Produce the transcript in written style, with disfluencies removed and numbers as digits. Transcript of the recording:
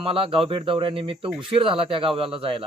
आम्हाला गावभेट दौऱ्यानिमित्त उशीर झाला त्या गावाला जायला.